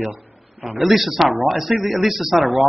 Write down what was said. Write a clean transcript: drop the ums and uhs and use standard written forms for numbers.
At least it's not wrong. At least it's not a wrong.